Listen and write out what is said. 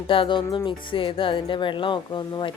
എന്നിട്ട് അതൊന്ന് മിക്സ് ചെയ്ത് അതിന്റെ വെള്ളമൊക്കെ ഒന്ന്.